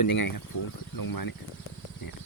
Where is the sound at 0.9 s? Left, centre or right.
Left.